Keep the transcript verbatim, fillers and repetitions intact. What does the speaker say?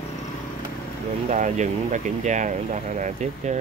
Chúng ta dừng, chúng ta kiểm tra, chúng ta hạ nại tiếp chứ.